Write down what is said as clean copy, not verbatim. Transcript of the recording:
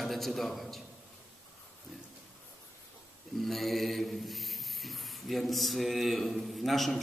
Decydować. Więc w naszym